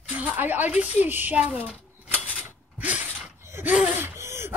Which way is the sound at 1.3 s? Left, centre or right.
Right.